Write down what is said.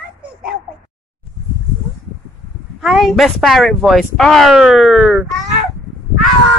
Hi. Best pirate voice. Arr!